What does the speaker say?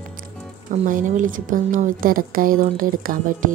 അമ്മായിനെ വിളിച്ചപ്പോൾ തിരക്കായതുകൊണ്ട് എടുക്കാൻ പറ്റി.